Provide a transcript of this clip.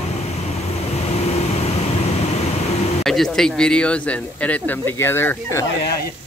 I just take videos and edit them together. Oh, yeah.